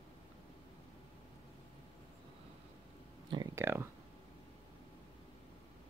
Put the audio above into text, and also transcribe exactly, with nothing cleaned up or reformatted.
There you go.